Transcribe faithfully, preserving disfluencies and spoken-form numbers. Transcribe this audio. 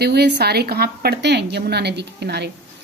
हुए सारे कहाँ पड़ते हैं? यमुना नदी के किनारे।